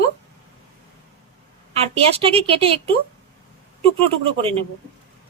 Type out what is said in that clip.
আর পেঁয়াজটাকে কেটে একটু টুকরো টুকরো করে নেব।